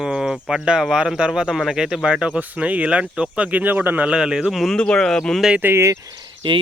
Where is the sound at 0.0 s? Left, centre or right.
Centre.